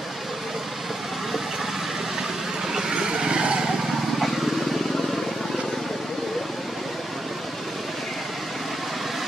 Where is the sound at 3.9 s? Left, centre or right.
Centre.